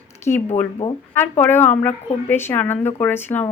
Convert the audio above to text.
কি বলবো। তারপরেও আমরা খুব বেশি আনন্দ করেছিলাম।